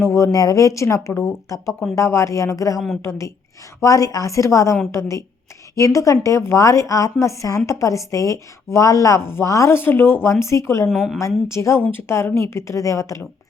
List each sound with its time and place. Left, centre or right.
0.0 s a woman's voice: left
0.3 s a woman's voice: left
2.7 s a woman's voice: centre
3.0 s a woman's voice: left
10.8 s a woman's voice: centre
11.4 s a woman's voice: left